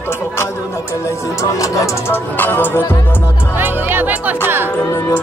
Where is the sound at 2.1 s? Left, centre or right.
Left.